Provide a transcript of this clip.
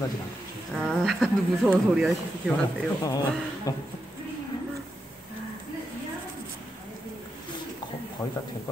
하진 않겠지. 아, 무서운 소리 하시지 마세요. 거의 다 된 것.